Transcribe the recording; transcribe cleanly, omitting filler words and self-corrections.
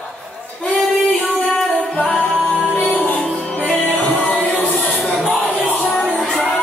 Baby, you got a body like a Benz.